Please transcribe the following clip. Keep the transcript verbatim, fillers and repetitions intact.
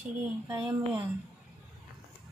Sige, kaya mo yan.